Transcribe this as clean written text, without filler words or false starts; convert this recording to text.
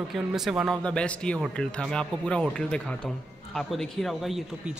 रुके उनमें से one of the best ये होटल था। मैं आपको पूरा होटल दिखाता हूँ, आपको दिख ही रहा होगा ये तो पीछे।